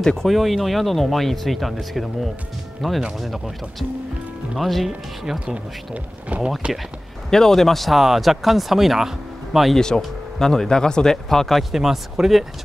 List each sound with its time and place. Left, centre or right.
0.0 s speech: centre
0.3 s speech: centre
4.6 s speech: centre
6.2 s speech: right
7.2 s speech: centre
9.8 s speech: centre